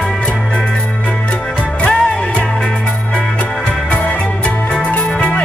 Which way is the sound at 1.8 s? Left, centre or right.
Left.